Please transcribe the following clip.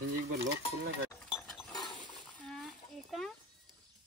एक बार लॉक खोलना। हाँ, एका।